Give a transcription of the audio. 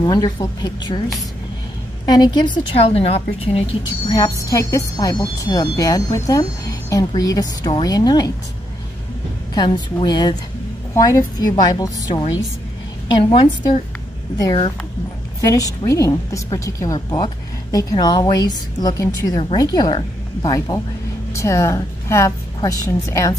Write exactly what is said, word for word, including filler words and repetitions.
Wonderful pictures, and it gives the child an opportunity to perhaps take this Bible to bed with them and read a story a night. Comes with quite a few Bible stories, and once they're they're finished reading this particular book, they can always look into their regular Bible to have questions answered.